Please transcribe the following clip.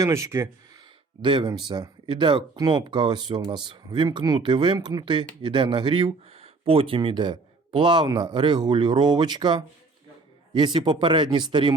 Дивимося. Іде кнопка ось у нас вімкнути, вимкнути, іде нагрів, потім іде плавна регулювачка. Якщо попередні старі